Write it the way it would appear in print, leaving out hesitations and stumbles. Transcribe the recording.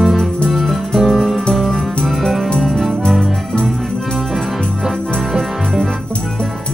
(no speech)